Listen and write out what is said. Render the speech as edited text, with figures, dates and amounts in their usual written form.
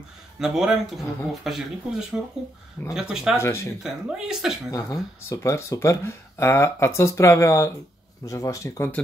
naborem, to było w październiku w zeszłym roku, no, jakoś tak. Wrzesień. I ten, no i jesteśmy. Aha, super, super. A co sprawia, że właśnie kontynuujecie?